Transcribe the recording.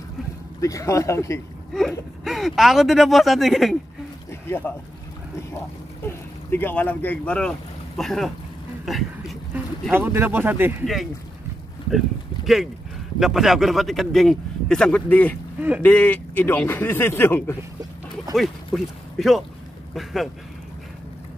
3 malam, geng. Aku tidak puas hati, geng. 3 malam, geng, baru. Aku tidak puas hati. Geng. Geng, dapat aku dapat ikan, geng. Disangkut di hidung, di hidung. Ui, ui, yo.